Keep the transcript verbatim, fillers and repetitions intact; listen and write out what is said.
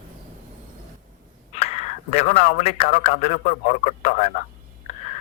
দেখুন, আওয়ামী লীগ কারো কাঁধের উপর ভর করতে হয় না।